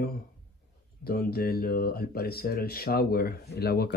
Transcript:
Donde al parecer el shower, el agua.